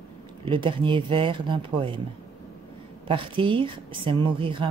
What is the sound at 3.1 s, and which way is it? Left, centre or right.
Speech, centre.